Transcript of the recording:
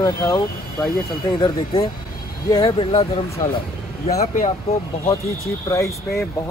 मैं खड़ा हूँ, तो आइए चलते हैं इधर देखते हैं। ये है बिरला धर्मशाला। यहाँ पे आपको बहुत ही चीप प्राइस पे बहुत।